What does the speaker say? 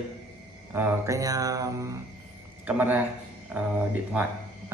Cái camera điện thoại.